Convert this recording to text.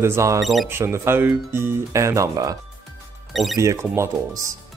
Desired option of OEM number of vehicle models.